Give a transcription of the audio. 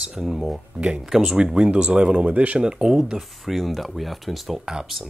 And more games. It comes with Windows 11 Home Edition and all the freedom that we have to install apps and